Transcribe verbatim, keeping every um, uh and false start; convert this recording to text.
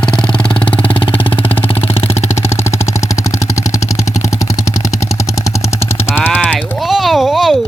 ไป โอ้โอ้